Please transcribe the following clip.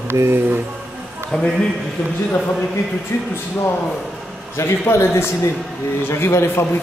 Mais ça m'est venu, j'étais obligé de la fabriquer tout de suite, ou sinon j'arrive pas à la dessiner. Et j'arrive à les fabriquer.